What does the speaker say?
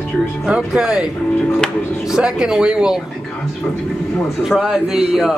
Okay, second we will try the